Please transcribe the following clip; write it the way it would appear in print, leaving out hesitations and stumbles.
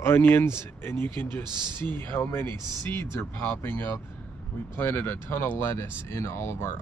Onions, and you can just see how many seeds are popping up. We planted a ton of lettuce in all of our